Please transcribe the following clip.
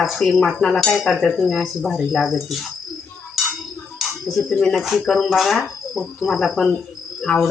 लागते मटणाला काय करता तुम्ही, अशी भारी लागते. अशी तुम्ही नक्की करून बघा, खूप तुम्हाला पण आवड.